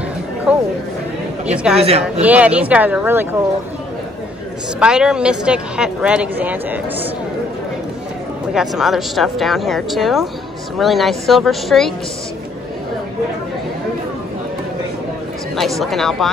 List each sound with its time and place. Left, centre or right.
0.5 s speech: centre
1.8 s speech: right
2.2 s speech: centre
4.7 s speech: centre
8.5 s speech: centre
15.8 s speech: centre